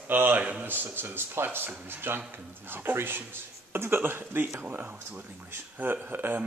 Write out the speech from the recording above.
Oh, yeah, and there's pipes and there's junk and there's accretions. Oh, they've got the oh, what's the word in English?